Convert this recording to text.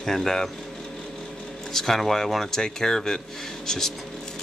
And that's kind of why I want to take care of it. It's just